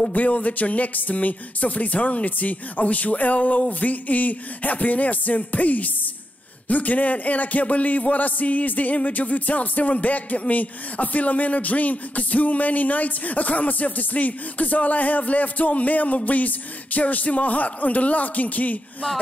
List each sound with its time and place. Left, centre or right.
0.1 s speech: left